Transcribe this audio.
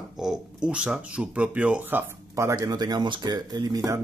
o usa su propio hub para que no tengamos que eliminar.